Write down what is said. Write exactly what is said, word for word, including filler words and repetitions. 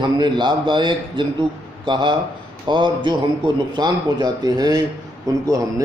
हमने लाभदायक जंतु कहा और जो हमको नुकसान पहुंचाते हैं उनको हमने।